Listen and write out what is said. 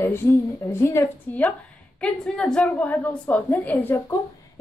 عجينه فتية. كنتمنى تجربوا هذه الوصفة وتنال إعجابكم.